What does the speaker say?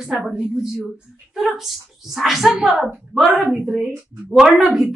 भन्ने बुझियो, तर शासक वर्गभित्रै वर्णभित्र।